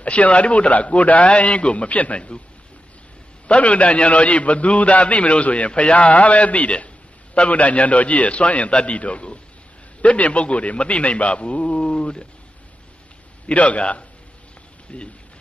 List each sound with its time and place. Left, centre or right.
0.0 s a man's voice: left
3.4 s a man's voice: left
13.5 s a man's voice: left